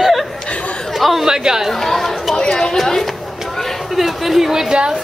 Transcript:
Oh my god. And then he went down.